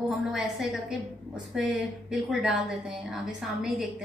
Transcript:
हम लोग ऐसे करके उस पर बिल्कुल डाल देते हैं, आगे सामने ही देखते हैं।